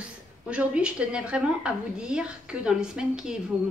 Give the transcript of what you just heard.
Aujourd'hui, je tenais vraiment à vous dire que dans les semaines qui vont